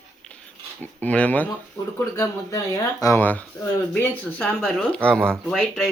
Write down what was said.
Muniyamma. ఉడుకుడుగా ముద్దాయ. Aama. Beans sambar. Aama. White rice.